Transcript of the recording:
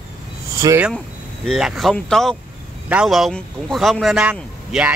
Suyễn là không tốt, đau bụng cũng không nên ăn. Dạ.